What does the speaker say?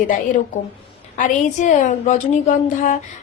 দেয় এরকম। আর এই যে রজনীগন্ধা।